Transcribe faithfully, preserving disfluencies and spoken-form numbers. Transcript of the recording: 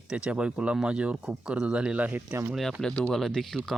त्याच्या बायकोला माझ्यावर खूप कर्ज झालेलं आहे, त्यामुळे आपल्या दोघाला देखील काम.